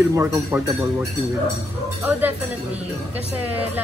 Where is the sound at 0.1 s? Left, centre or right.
Centre.